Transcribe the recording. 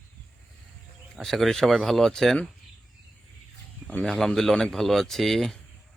আশা করি সবাই ভালো আছেন। আমি আলহামদুলিল্লাহ অনেক ভালো আছি।